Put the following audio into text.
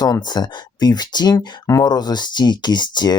Сонце, півтінь, морозостійкість.